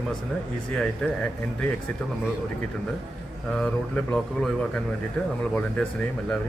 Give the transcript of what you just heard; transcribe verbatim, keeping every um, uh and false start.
കസ്റ്റമേഴ്സിന് ഈസി ആയിട്ട് എൻട്രി എക്സിറ്റും നമ്മൾ ഒരുക്കിയിട്ടുണ്ട്. റോഡിലെ ബ്ലോക്കുകൾ ഒഴിവാക്കാൻ വേണ്ടിയിട്ട് നമ്മൾ വോളണ്ടിയേഴ്സിനെയും എല്ലാവരെയും.